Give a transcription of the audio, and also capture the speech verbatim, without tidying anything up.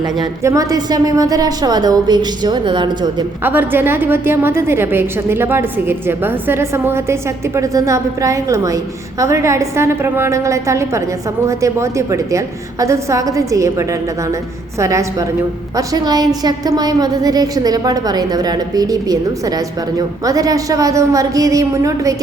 ഞാൻ. ജമാഅത്തെ ഇസ്ലാമി മതരാഷ്ട്രവാദം ഉപേക്ഷിച്ചോ എന്നതാണ് ചോദ്യം. അവർ ജനാധിപത്യ മതനിരപേക്ഷ നിലപാട് സ്വീകരിച്ച് ബഹുസ്വര സമൂഹത്തെ ശക്തിപ്പെടുത്തുന്ന അഭിപ്രായങ്ങളുമായി അവരുടെ അടിസ്ഥാന പ്രമാണങ്ങളെ തള്ളിപ്പറഞ്ഞ് സമൂഹത്തെ ബോധ്യപ്പെടുത്തിയാൽ അതും സ്വാഗതം ചെയ്യപ്പെടേണ്ടതാണ്, സ്വരാജ് പറഞ്ഞു. വർഷങ്ങളായി ശക്തമായ മതനിരപേക്ഷ നിലപാട് പറയുന്നവരാണ് P D P എന്നും സ്വരാജ് പറഞ്ഞു. മതരാഷ്ട്രവാദവും വർഗീയതയും മുന്നോട്ട്.